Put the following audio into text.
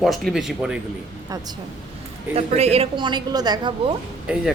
Costly বেশি পড়ে এগুলি। আচ্ছা, তারপরে এরকম অনেকগুলো দেখাবো। এই যে।